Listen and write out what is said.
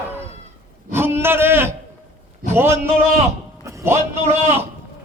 훗날에 보았노라, 왔노라.